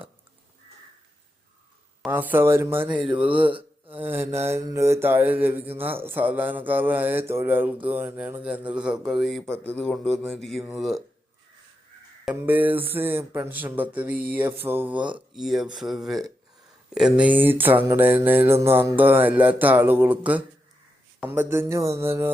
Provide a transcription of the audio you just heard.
മാസ വരുമാനം 20,000 രൂപ താഴെ ലഭിക്കുന്ന സാധാരണക്കാരായ തൊഴിലാളികൾക്ക് വേണ്ടിയാണ് കേന്ദ്ര സർക്കാർ ഈ പദ്ധതി കൊണ്ടുവന്നിരിക്കുന്നത്. എംപ്ലോയീസ് പെൻഷൻ പദ്ധതി, EFF, EFF എന്നീ സംഘടനയിലൊന്നും അംഗമല്ലാത്ത ആളുകൾക്ക് 55 മുതൽ.